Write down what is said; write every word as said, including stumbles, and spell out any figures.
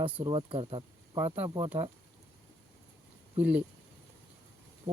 सुरुवात करतात. पाता पोटा पिल्ले.